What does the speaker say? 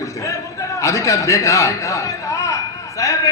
ಅದಕ್ಕೆ ಅದು ಬೇಕಾ?